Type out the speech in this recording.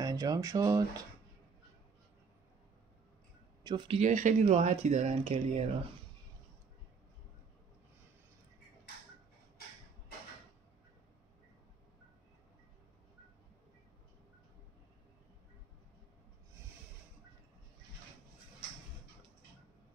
انجام شد. جفتگیری های خیلی راحتی دارن curly hair ها.